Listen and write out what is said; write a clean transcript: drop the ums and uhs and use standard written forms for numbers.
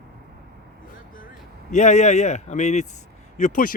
Yeah. I mean, it's you push.